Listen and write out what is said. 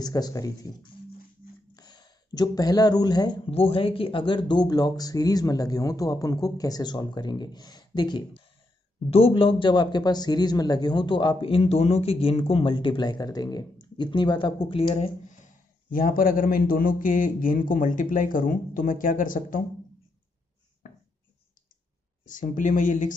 Discuss करी थी। जो पहला रूल है वो है कि अगर दो ब्लॉक सीरीज में लगे हों तो आप उनको कैसे सॉल्व करेंगे। देखिए, दो ब्लॉक जब आपके पास सीरीज में लगे हों तो आप इन दोनों के गेन को मल्टीप्लाई कर देंगे। इतनी बात आपको क्लियर है। यहाँ पर अगर मैं इन दोनों के गेन को मल्टीप्लाई करूँ तो मैं क्या कर सकता हूँ, सिंपली मैं ये लिख